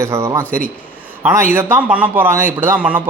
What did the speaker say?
பேசுறதெல்லாம் சரி. ஆனால் இதைத்தான் பண்ண போகிறாங்க, இப்படி தான் பண்ண.